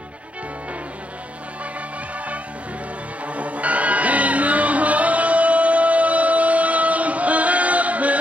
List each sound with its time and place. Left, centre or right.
3.3 s music: right